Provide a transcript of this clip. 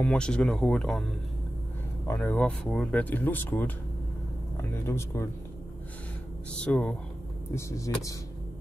Much is going to hold on a rough road, but it looks good, and it looks good. So this is it.